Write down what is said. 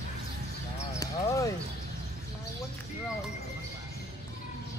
Trời ơi. Quýnh rồi.